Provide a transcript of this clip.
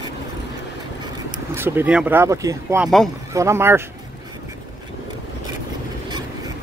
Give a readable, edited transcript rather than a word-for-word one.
Uma subidinha braba aqui, com a mão, só na marcha.